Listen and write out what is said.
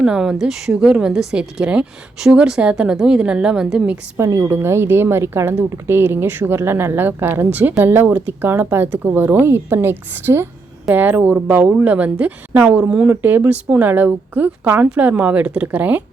நான் வந்து சுகர் வந்து சேர்த்திக்கிறேன். சுகர் சேர்த்தனதும் இது நல்லா வந்து மிக்ஸ் பண்ணி விடுங்க. இதே மாதிரி கலந்து விட்டுக்கிட்டே இருங்க. சுகர்லாம் நல்லா கரைஞ்சி நல்லா ஒரு திக்கான பதத்துக்கு வரும். இப்போ நெக்ஸ்ட்டு வேறு ஒரு பவுலில் வந்து நான் ஒரு 3 டேபிள் ஸ்பூன் அளவுக்கு கார்ன்ஃப்ளவர் மாவு எடுத்துருக்கிறேன்.